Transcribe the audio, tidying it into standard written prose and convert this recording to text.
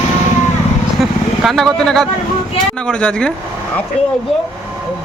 কান্না করতে না, কান্না করেছো আজকে? আজকে ওই যে।